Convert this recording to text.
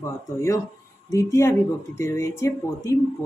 দ্বিতীয়া বিভক্তিতে রয়েছে পতিম।